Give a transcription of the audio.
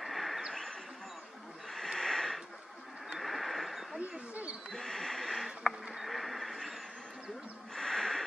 What do you see?